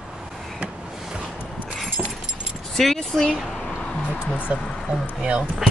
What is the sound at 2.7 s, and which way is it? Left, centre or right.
Speech, centre.